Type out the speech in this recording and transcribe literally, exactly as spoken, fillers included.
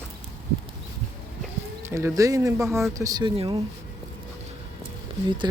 Людей небагато сьогодні. О, повітря.